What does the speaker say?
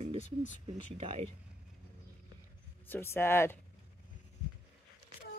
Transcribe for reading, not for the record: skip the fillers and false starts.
And this one's when she died. So sad.